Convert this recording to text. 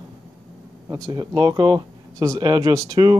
Let's see, hit local. It says address 2.